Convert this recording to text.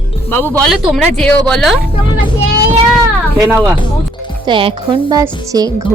বাবু বলো, তোমরা যেও বলো। খেয়ে নাও গা। তো এখন বাজছে।